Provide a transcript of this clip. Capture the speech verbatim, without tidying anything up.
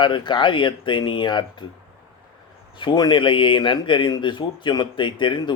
காரியத்தை நீ ஆற்று. சூழ்நிலையை நன்கறிந்து சூட்சுமத்தை தெரிந்து.